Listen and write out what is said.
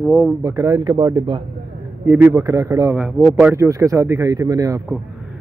वो बकरा इनके बाद डिब्बा, ये भी बकरा खड़ा हुआ है। वो पट जो उसके साथ दिखाई थी मैंने आपको।